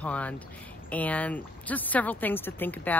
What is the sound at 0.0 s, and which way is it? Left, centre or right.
Speech, centre.